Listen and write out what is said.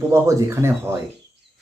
প্রবাহ যেখানে হয়।